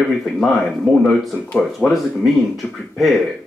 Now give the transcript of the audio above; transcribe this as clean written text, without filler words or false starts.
Everything. 9, more notes and quotes. What does it mean to prepare?